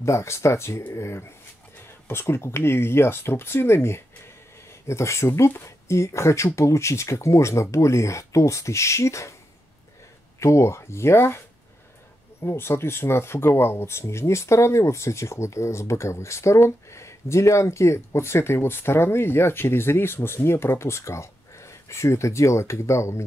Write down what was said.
Да, кстати, поскольку клею я струбцинами, это все дуб, и хочу получить как можно более толстый щит, то я, ну, соответственно, отфуговал вот с нижней стороны, вот с этих вот, с боковых сторон делянки. Вот с этой вот стороны я через рейсмус не пропускал. Все это дело, когда у меня